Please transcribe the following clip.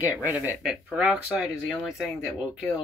Get rid of it. But peroxide is the only thing that will kill.